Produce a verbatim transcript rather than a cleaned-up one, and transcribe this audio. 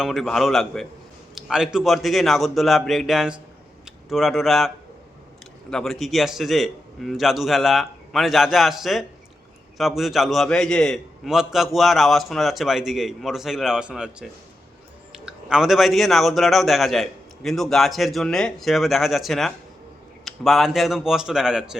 মোটামুটি ভালো লাগবে। আর একটু পর থেকেই নাগরদোলা, ব্রেক ড্যান্স, টোরা টোরা, তারপরে কী কী আসছে যে জাদু খেলা, মানে যা যা আসছে সব কিছু চালু হবে। এই যে মদকা কুয়ার আওয়াজ শোনা যাচ্ছে বাড়ি থেকেই, মোটর সাইকেলের আওয়াজ শোনা যাচ্ছে। আমাদের বাড়ি থেকে নাগরদোলাটাও দেখা যায়, কিন্তু গাছের জন্যে সেভাবে দেখা যাচ্ছে না, বাগান থেকে একদম স্পষ্ট দেখা যাচ্ছে।